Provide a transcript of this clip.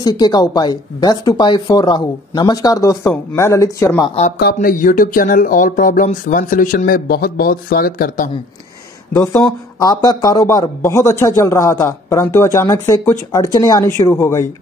सिक्के का उपाय, बेस्ट उपाय फॉर राहु। नमस्कार दोस्तों, मैं ललित शर्मा आपका अपने YouTube channel all problems one solution में बहुत बहुत स्वागत करता हूं। दोस्तों, आपका कारोबार बहुत अच्छा चल रहा था, परंतु अचानक से कुछ अड़चने आनी शुरू हो गई।